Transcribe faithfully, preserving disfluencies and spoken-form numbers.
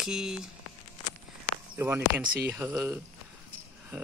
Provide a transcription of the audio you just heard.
Key, the one you can see her.